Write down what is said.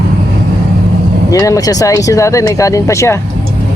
Hindi na magsasaing si tatay, may kanin pa siya.